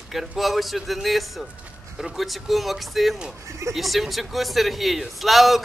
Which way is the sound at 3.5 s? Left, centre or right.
Right.